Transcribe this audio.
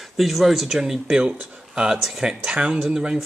These roads are generally built to connect towns in the rainforest.